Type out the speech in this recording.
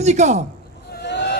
입니까?